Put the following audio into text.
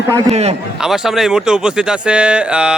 আমার সামনে এই মুহূর্তে উপস্থিত আছে।